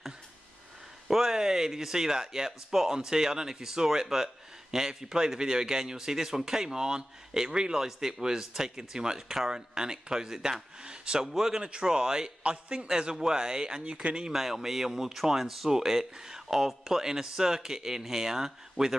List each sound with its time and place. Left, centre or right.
1.0 s speech: centre
10.8 s speech: right
11.2 s speech: centre
12.4 s speech: right
12.8 s speech: centre
14.3 s speech: centre